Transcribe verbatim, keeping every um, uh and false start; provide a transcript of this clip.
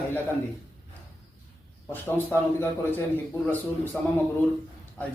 হাইলাকান্দি। অষ্টম স্থান অধিকার করেছেন হিব্বুর রসুল উসামা মবরুর। আল।